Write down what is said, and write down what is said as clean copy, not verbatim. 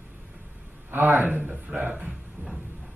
Island flap.